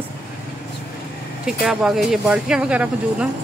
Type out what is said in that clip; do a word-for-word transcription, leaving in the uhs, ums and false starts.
ठीक है। अब आगे ये बाल्टियाँ वगैरह मौजूद हैं।